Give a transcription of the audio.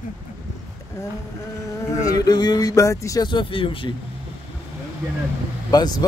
Ah, yo de yo ibahatisha swafi yo mshi. Basi.